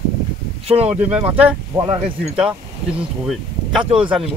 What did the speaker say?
So landime matin, vwala rezilta ki nou trouve. 14 zanimo.